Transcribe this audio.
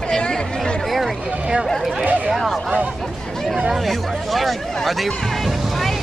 Very careful. Yeah. Are they?